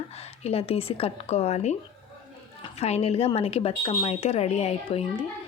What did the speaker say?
ఇలా తీసి కట్టుకోవాలి. ఫైనల్గా మనకి బతుకమ్మ అయితే రెడీ అయిపోయింది.